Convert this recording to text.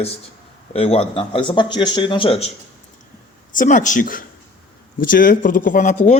Jest ładna. Ale zobaczcie jeszcze jedną rzecz. Cemaksik, gdzie produkowana półoś.